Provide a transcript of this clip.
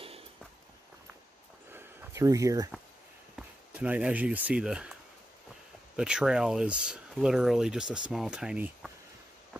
Through here tonight. As you can see, the trail is literally just a small, tiny